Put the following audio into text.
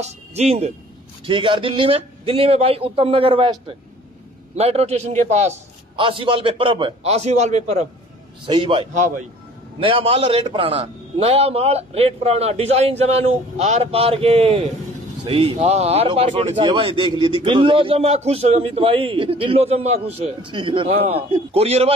जींद। ठीक है, दिल्ली में? दिल्ली में भाई उत्तम नगर waste metro station के पास। आसी वॉलपेपर अब। आसी वॉलपेपर अब। सही भाई। हाँ भाई। नया माल रेट पुराना। नया माल रेट पुराना, डिजाइन जमानू आर पार के। सही। हाँ, आर पार के डिजाइन। भाई देख लिए दिक्कत। बिल्लो जमा खुश अमित भाई, बिल्लो जमा खुश। हाँ। कोरियर।